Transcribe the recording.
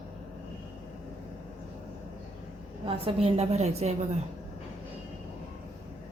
असा भेंडा भरायचा आहे बघा.